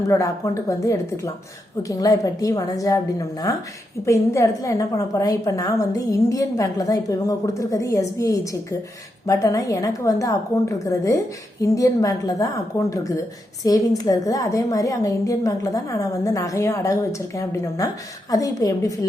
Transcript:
நம்மளோட அக்கௌண்ட்டுக்கு வந்து எடுத்துக்கலாம். ஓகேங்களா? இப்போ டி வனஜா அப்படின்னம்னா இப்போ இந்த இடத்துல என்ன பண்ண போகிறேன், இப்போ நான் வந்து இந்தியன் பேங்க்கில் தான், இப்போ இவங்க கொடுத்துருக்கிறது எஸ்பிஐ செக்கு, பட் ஆனால் எனக்கு வந்து அக்கௌண்ட் இருக்கிறது இந்தியன் பேங்க்கில் தான் அக்கௌண்ட் இருக்குது, சேவிங்ஸில் இருக்குது. அதே மாதிரி அங்கே இந்தியன் பேங்க்கில் தான் நான் வந்து நகையும் அடகு வச்சுருக்கேன் அப்படின்னம்னா அது இப்போ எப்படி ஃபில்